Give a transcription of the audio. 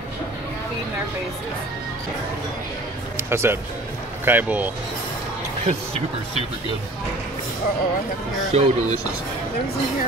Feeding our faces. How's that acai bowl? It's super, super good. Uh-oh, I have hair. So delicious. There's a hair.